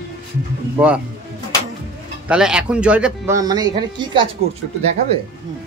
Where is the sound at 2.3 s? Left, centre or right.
Centre.